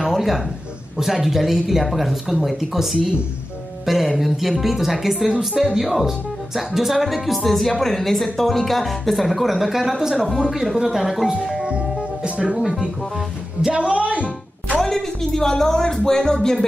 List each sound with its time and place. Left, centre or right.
0.0 s a sound: centre
0.9 s speech: centre
3.8 s music: centre
4.2 s speech: centre
11.6 s music: right
13.7 s music: right
14.8 s speech: centre